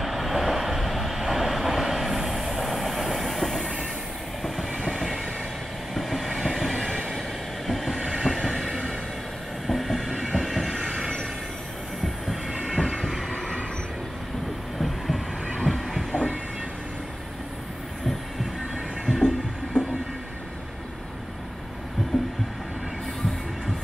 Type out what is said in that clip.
(no speech)